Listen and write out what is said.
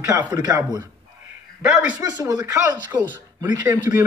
For the Cowboys. Barry Switzer was a college coach when he came to the